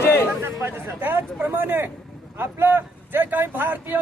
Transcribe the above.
त्याचप्रमाणे आपलं जे काही भारतीय.